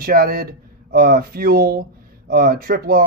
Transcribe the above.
Chatted, fuel, trip log.